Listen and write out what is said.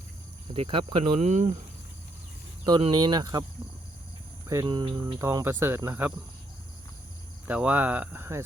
สวัสดีครับขนุน ต้นนี้นะครับ เป็นทองประเสริฐนะครับ แต่ว่าให้